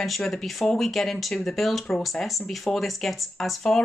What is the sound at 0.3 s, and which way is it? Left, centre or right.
Speech, centre.